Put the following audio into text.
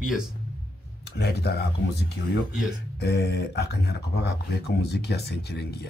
Nachete agaka omoziki oyo. Akanyara koba gakobeka omoziki ase enchera engiya.